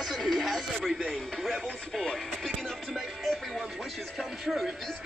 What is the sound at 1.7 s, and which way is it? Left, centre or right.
Speech, centre.